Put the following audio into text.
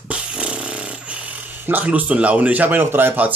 Nach Lust und Laune. Ich habe ja noch drei Parts.